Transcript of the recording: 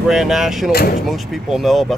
Grand National, which most people know about.